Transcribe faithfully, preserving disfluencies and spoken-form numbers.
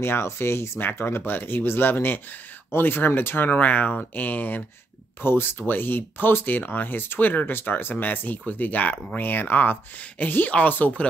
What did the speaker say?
The outfit, he smacked her on the butt. He was loving it, only for him to turn around and post what he posted on his Twitter to start some mess. And he quickly got ran off. And he also put up